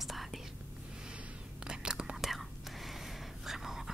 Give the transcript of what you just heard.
Insta et même de commentaires. Hein. Vraiment,